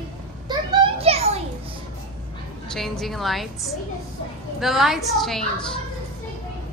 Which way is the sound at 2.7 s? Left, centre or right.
Centre.